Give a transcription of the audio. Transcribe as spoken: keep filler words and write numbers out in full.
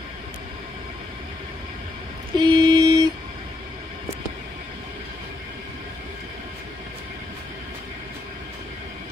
E.